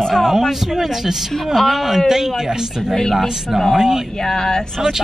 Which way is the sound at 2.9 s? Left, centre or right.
Centre.